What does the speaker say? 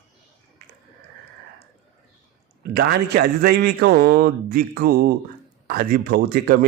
దానికి అధిదైవికం దిక్కు, అది భౌతికమే.